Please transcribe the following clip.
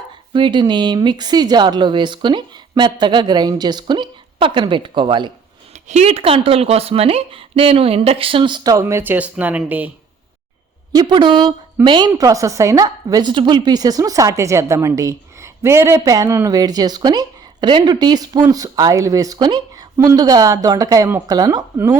వీటిని మిక్సీ జార్లో వేసుకుని మెత్తగా గ్రైండ్ చేసుకుని పక్కన పెట్టుకోవాలి. హీట్ కంట్రోల్ కోసమని నేను ఇండక్షన్ స్టవ్ మీద చేస్తున్నానండి. ఇప్పుడు మెయిన్ ప్రాసెస్ అయిన వెజిటబుల్ పీసెస్ను సాటే చేద్దామండి. వేరే ప్యానును వేడి చేసుకుని 2 tea spoons oil వేసుకొని ముందుగా దొండకాయ ముక్కలను నూనె.